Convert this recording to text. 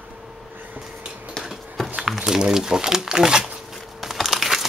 За мою покупку.